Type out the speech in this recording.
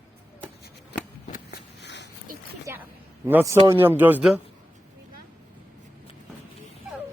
İki can. Nasıl oynuyorum Gözde?